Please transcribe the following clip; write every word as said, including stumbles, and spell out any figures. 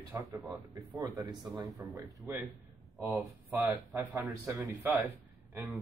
Talked about it before, that is the length from wave to wave of five, five hundred seventy-five, and